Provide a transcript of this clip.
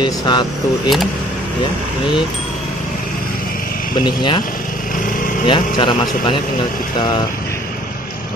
Satuin ya, ini benihnya ya. Cara masukannya tinggal kita.